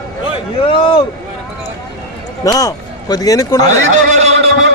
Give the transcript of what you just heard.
నా కొద్దిగా ఎన్నుకున్నా. 5వ రౌండ్.